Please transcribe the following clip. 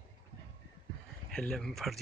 هلا بنفرجي.